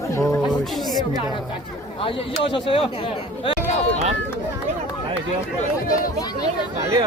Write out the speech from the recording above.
멋있습니다. 아, 이제 오셨어요? 네.